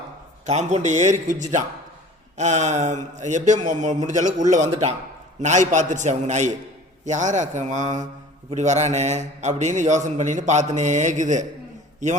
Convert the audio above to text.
Compound ஏறி குதிச்சிட்டான். எப்படியோ முடிஞ்ச அளவுக்கு உள்ளே வந்துட்டான். நாய் பார்த்துருச்சு. அவங்க நாய் யாராக்கம்மா இப்படி வரானே அப்படின்னு யோசனை பண்ணின்னு பார்த்துனே இருக்குது. இவன்.